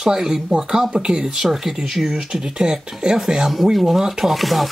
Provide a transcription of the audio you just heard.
Slightly more complicated circuit is used to detect FM. We will not talk about